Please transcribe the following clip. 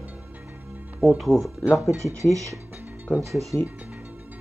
On trouve leur petite fiche comme ceci.